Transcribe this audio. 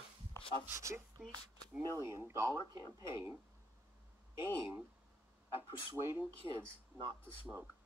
A $50 million campaign aimed at persuading kids not to smoke.